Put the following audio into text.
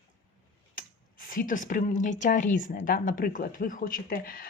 Світосприйняття різне. Да? Наприклад, ви хочете.